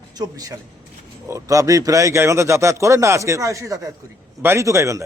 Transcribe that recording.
24 সালে। তো আপনি প্রায় গাইবান্ধা যাতায়াত করেন না আজকে? প্রায়শই যাতায়াত করি। বাড়ি তো গাইবান্ধা।